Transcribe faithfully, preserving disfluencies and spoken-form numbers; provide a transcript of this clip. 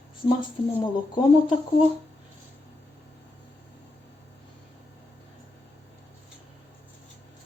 Змастимо молоком отако.